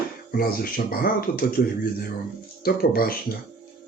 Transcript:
У нас є ще багато таких відео. До побачення.